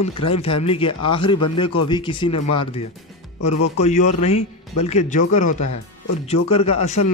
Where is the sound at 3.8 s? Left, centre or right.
Centre.